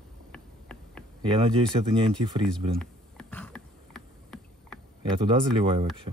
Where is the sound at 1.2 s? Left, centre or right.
Centre.